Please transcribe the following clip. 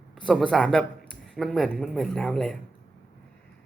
ผสมผสานแบบมันเหมือนน้ำอะไรอะ